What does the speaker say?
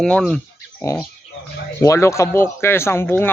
Oh. Walo ka buok, guys, ang bunga.